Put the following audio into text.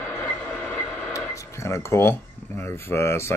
It's kind of cool. I've